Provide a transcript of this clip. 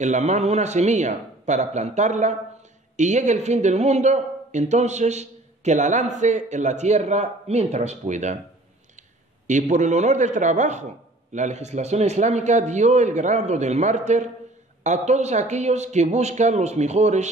En la mano una semilla para plantarla y llegue el fin del mundo, entonces que la lance en la tierra mientras pueda. Y por el honor del trabajo, la legislación islámica dio el grado del mártir a todos aquellos que buscan los mejores.